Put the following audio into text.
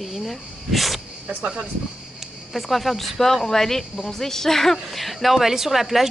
Parce qu'on va faire du sport. Parce qu'on va faire du sport, on va aller bronzer. Là, on va aller sur la plage.